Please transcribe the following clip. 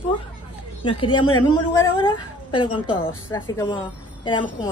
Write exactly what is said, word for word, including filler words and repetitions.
Nos queríamos ir al mismo lugar ahora, pero con todos. Así como éramos como